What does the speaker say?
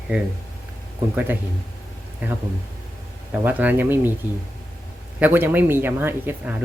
เออ คุณก็จะเห็น นะครับผม แต่ว่าตอนนั้นยังไม่มีที แล้วก็ยังไม่มี Yamaha XSR.